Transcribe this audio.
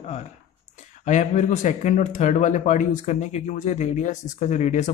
R. और यहाँ पे मेरे को सेकंड और थर्ड वाले पार्ट यूज़ करने हैं क्योंकि मुझे रेडियस, इसका जो रेडियस।